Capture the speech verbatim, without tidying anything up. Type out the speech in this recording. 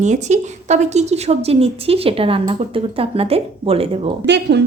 নিয়েছি। তবে কি কি সবজি নিচ্ছি সেটা রান্না করতে করতে আপনাদের বলে দেব। দেখুন।